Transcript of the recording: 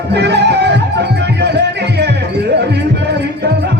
ஏறி பறிக்கலாம்.